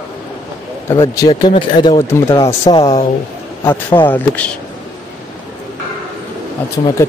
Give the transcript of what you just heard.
دابا تجي كامل الأدوات المدرسة وأطفال داكشي. هانتوما.